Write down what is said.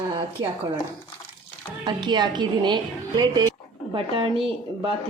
ಅಕ್ಕಿ ಹಾಕ್ಕೊಳ್ಳೋಣ. ಅಕ್ಕಿ ಹಾಕಿದ್ದೀನಿ. ಪ್ಲೇಟ್ ಬಟಾಣಿ ಬಾತ್.